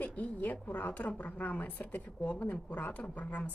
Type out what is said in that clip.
І є куратором програми, сертифікованим куратором програми.